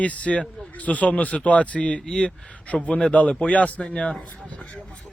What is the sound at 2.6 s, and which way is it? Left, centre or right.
Speech, left.